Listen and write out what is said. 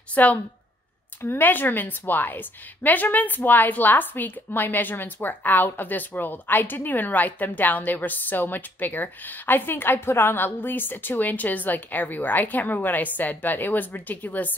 So measurements wise, last week, my measurements were out of this world. I didn't even write them down. They were so much bigger. I think I put on at least 2 inches like everywhere. I can't remember what I said, but it was ridiculous.